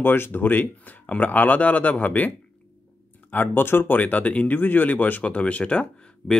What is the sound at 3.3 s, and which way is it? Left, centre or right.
Speech, left.